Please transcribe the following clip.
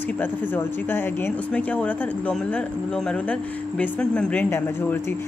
उसकी पैथोफिजियोलॉजी का है अगेन। उसमें क्या हो रहा था, glomerular basement membrane damage हो रही थी।